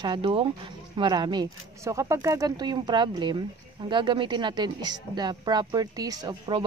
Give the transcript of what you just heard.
Masyadong marami. So, kapag ganito yung problem, ang gagamitin natin is the properties of